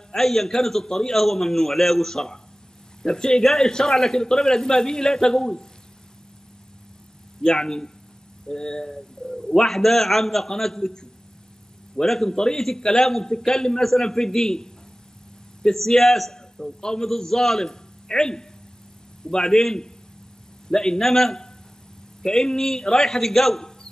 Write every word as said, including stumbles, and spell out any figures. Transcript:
ايا كانت الطريقة هو ممنوع لا يجوز شرعا. طب شيء جائز شرعا لكن الطريقة اللي قدمها به لا تجوز. يعني آه، واحدة عامله قناة يوتيوب، ولكن طريقه الكلام وبتتكلم مثلا في الدين، في السياسة، في مقاومة الظالم، علم، وبعدين لا إنما كاني رايحة تتجوز.